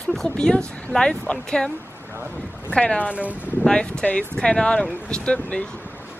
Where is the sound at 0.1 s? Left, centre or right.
Centre.